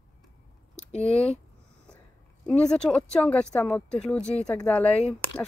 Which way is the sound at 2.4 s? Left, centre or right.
Centre.